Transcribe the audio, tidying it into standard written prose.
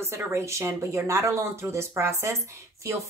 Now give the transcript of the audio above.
Consideration, but you're not alone through this process. Feel